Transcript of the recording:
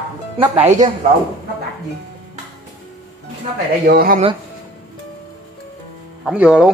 Nắp đậy chứ, lộn, nắp đặt gì? Nắp này đậy vừa không nữa, không vừa luôn.